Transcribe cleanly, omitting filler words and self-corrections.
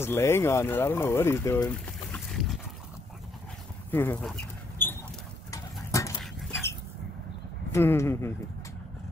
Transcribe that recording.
Laying on her. I don't know what he's doing.